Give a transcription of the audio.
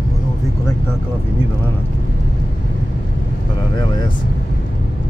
Vamos ver qual é que tá aquela avenida lá na paralela essa.